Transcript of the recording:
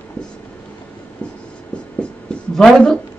वर्ग।